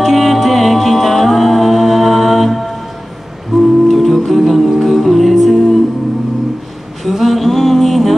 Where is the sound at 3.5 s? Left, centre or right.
Right.